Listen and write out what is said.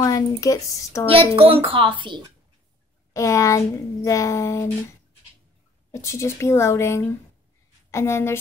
Get started. Yeah, it's going coffee. And then it should just be loading. And then there